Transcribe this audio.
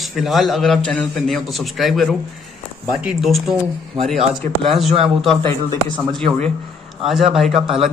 फिलहाल अगर आप चैनल पर नए हो तो सब्सक्राइब करो। बाकी दोस्तों हमारे आज के प्लान्स जो हैं वो तो आप टाइटल देख के समझ ही होंगे। आज है भाई का पहला।